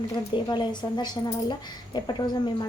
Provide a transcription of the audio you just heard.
దేవాలయ సందర్శన వల్ల రేపటి రోజు మేము.